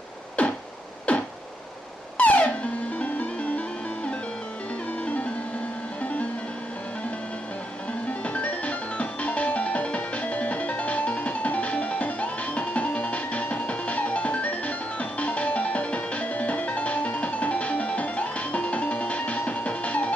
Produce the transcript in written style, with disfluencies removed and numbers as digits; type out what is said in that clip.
(no speech)